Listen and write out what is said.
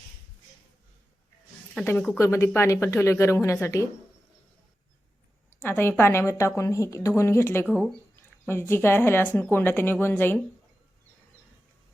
आता मी कुकरमध्ये पाणी पण ठेवले गरम होण्यासाठी. आता मी पाण्यामध्ये टाकून हे धुवून घेतले गहू, म्हणजे जी काय राहिले असेल कोंडा ते निघून जाईल.